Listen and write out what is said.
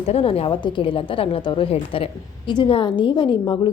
ಅಂತ ನಾನು ಯಾವತ್ತೂ ಕೇಳಿಲ್ಲ ಅಂತ ರಂಗನಾಥ್ ಅವರು ಹೇಳ್ತಾರೆ. ಇದನ್ನ ನೀವೇ ನಿಮ್ಮ ಮಗಳು.